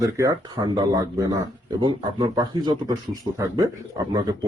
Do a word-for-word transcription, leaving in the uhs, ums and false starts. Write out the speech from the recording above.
তাদেরকে আর ঠান্ডা লাগবে না এবং আপনার পাখি যতটা সুস্থ থাকবে আপনাকে।